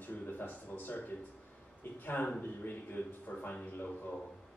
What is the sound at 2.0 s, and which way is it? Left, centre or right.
Speech, left.